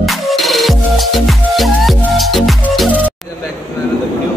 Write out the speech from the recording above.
Back to another video.